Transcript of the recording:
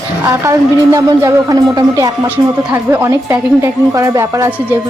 কারণ বৃন্দাবন যাবে, ওখানে মোটামুটি এক মাসের মতো থাকবে, অনেক প্যাকিং ট্যাকিং করার ব্যাপার আছে।